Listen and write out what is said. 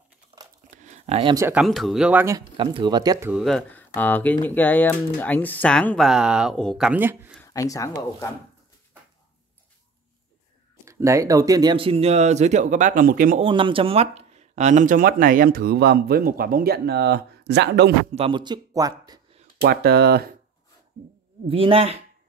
Em sẽ cắm thử cho các bác nhé, cắm thử và test thử những cái ánh sáng và ổ cắm nhé, ánh sáng và ổ cắm. Đấy, đầu tiên thì em xin giới thiệu các bác là một cái mẫu 500W. 500W này em thử vào với một quả bóng điện dạng đông và một chiếc quạt Vina.